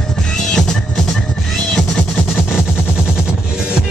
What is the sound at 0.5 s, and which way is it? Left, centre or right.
Music, centre.